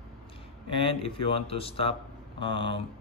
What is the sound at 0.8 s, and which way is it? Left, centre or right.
Speech, centre.